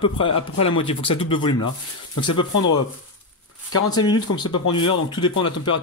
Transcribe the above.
À peu près la moitié, il faut que ça double le volume là. Donc ça peut prendre 45 minutes comme ça peut prendre une heure, donc tout dépend de la température.